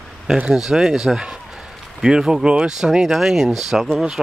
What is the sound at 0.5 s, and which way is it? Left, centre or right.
Speech, centre.